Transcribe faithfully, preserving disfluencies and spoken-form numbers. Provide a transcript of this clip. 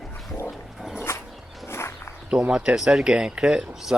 Domatesler genellikle.